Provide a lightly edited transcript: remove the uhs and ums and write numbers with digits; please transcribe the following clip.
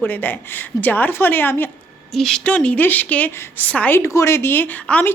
করে দেয়, যার ফলে আমি ইষ্ট নির্দেশকে সাইড করে দিয়ে আমি।